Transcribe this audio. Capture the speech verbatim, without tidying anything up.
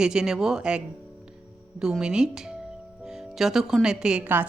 ভেজে নেব এক দু মিনিট, যতক্ষণ এর থেকে কাঁচা।